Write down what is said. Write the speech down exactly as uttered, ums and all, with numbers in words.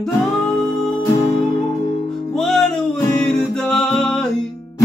Oh, what a way to die.